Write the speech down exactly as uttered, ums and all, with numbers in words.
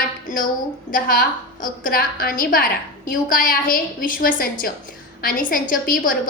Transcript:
आठ, नऊ, दहा, अकरा आणि बारा. यू काय आहे? विश्वसंच. आणि संच पी बरोबर.